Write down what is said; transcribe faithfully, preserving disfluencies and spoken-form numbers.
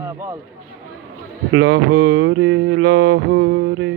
লহরে লহরে।